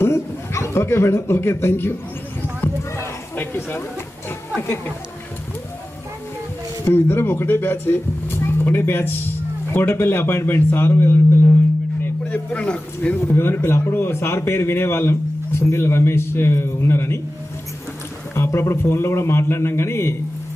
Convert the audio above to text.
Okay madam, okay, thank you. Thank you sir. మేమిద్దరం ఒకటే batch. ఒకటే batch. Kotapalli appointment sir, Vevanapalli appointment నేను. ఇప్పుడు చెప్తున్నా నాకు, నేను కూడా. వేమనపల్లి అప్పుడు సార్ పేరు వినేవాళ్ళం, సుందిల్ రమేష్ ఉన్నారని. అప్పుడప్పుడు ఫోన్లో కూడా మాట్లాడినాం కానీ.